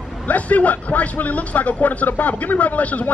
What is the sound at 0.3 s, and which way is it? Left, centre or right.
A man's voice, left.